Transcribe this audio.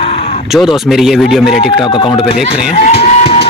जो दोस्त मेरी ये वीडियो मेरे टिकटॉक अकाउंट पे देख रहे हैं।